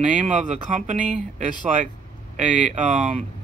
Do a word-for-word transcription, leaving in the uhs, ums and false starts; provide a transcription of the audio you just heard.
Name of the company, it's like a um,